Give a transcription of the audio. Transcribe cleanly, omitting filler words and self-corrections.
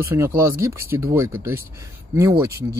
У него класс гибкости двойка, то есть не очень гибкий.